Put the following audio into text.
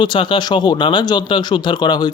চাকা সহ নানান যন্ত্রাংশ উদ্ধার করা হয়েছে।